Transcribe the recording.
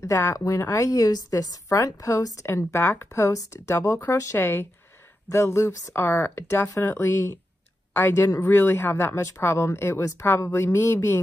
That when I use this front post and back post double crochet, the loops are definitely, I didn't really have that much problem. It was probably me being